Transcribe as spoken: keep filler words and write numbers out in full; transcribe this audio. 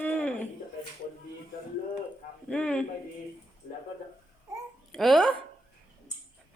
ม จะเป็นคนดีจะเลิกทำ อืม ไม่ดี แล้วก็จะ เออ